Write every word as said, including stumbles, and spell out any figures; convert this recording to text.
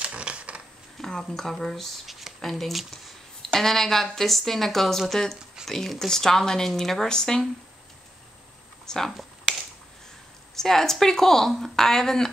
Album covers, ending. And then I got this thing that goes with it, the, this John Lennon universe thing. So, so yeah, it's pretty cool. I haven't,